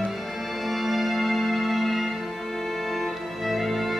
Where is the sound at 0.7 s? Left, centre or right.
Centre.